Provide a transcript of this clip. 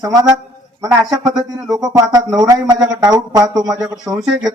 समाजात मला अशा पद्धतीने लोक पाहतात, नवराही माझ्याकडे डाऊट पाहतो, माझ्याकडे संशय घेतो.